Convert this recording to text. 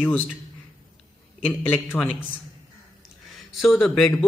Used in electronics. So the breadboard.